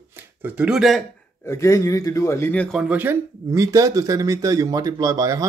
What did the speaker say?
So to do that, again, you need to do a linear conversion. Meter to centimeter, you multiply by 100.